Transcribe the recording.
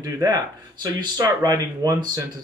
Do that. So you start writing one sentence.